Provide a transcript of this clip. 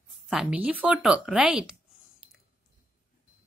Family photo, right?